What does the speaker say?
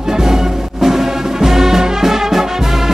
(no speech)